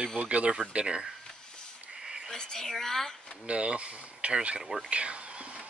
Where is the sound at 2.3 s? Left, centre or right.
Centre.